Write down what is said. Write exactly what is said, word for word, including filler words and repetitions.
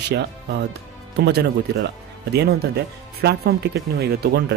ವಿಷಯ ತುಂಬ ಜನ ಗೊತ್ತಿರಲ್ಲ. ಅದೇನು ಅಂತಂದರೆ, ಪ್ಲಾಟ್ಫಾರ್ಮ್ ಟಿಕೆಟ್ ನೀವು ಈಗ ತೊಗೊಂಡ್ರೆ.